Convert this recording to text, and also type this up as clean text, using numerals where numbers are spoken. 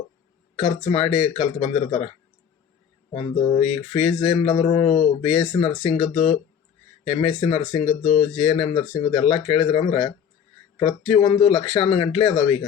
ಖರ್ಚು ಮಾಡಿ ಕಲ್ತು ಬಂದಿರ್ತಾರೆ. ಒಂದು ಈಗ ಫೀಸ್ ಏನಂದ್ರು BSc ನರ್ಸಿಂಗದ್ದು, MSc ನರ್ಸಿಂಗದ್ದು, GNM ನರ್ಸಿಂಗದ್ದು ಎಲ್ಲ ಕೇಳಿದ್ರಂದ್ರೆ ಪ್ರತಿಯೊಂದು ಲಕ್ಷಾನುಗಟ್ಲೆ ಅದಾವೆ ಈಗ.